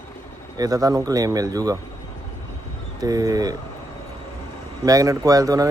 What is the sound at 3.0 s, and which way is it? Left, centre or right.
Speech, centre.